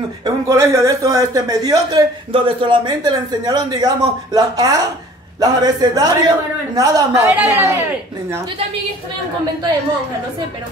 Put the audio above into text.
En un colegio de esos mediocres, donde solamente le enseñaron, digamos, las A, las abecedarios, nada más. A ver, a ver, a ver, a ver. Niña. Yo también estuve en un convento de monjas, no sé, pero